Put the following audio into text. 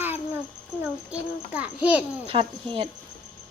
หนูกินกับเห็ด ผัดเห็ด